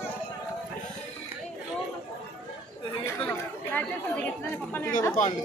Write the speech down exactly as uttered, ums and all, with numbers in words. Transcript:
नाही ते पण घेतलं नाही पप्पाने. पप्पा आणले.